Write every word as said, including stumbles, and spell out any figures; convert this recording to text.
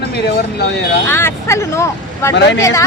మీరు ఎవరిని లవ్ చేయరా? ఆ, అస్సలు నో. వాడు మరి ఆయన దొరికేదాకా.